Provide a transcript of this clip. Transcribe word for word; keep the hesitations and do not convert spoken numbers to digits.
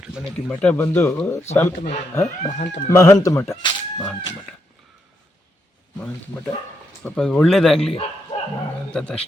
ಮನಟಿ ಮಠ ಬಂದು ಸ್ವಾಮಿ ಹಾ? ಮಹಂತ ಮಠ, ಮಹಂತ ಮಠ, ಮಹಂತ ಮಠ. ಪಾಪ ಒಳ್ಳೇದಾಗಲಿ ಅಂತ.